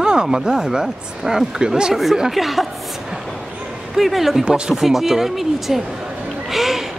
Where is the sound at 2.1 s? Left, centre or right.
Centre.